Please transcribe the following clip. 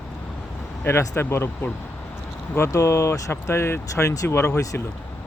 এ রাস্তায় বরফ পড়বে। গত সপ্তাহে 6 ইঞ্চি বরফ হয়েছিল।